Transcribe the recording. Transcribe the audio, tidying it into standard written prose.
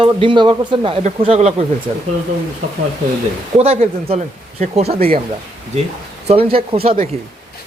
ডিম ব্যবহার করছেন না, এটা খোসাগুলো কই ফেলছেন? ওগুলো তো সবসময় ফেলে দেয়। কোথায় ফেলছেন? চলেন সে খোসা দেখি আমরা। জি। চলেন সে খোসা দেখি।